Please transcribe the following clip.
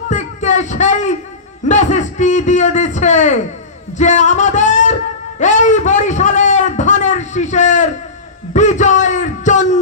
প্রত্যেককে সেই মেসেজটি দিয়ে দিচ্ছে যে আমাদের এই বরিশালের ধানের শীষের বিজয়ের জন্য।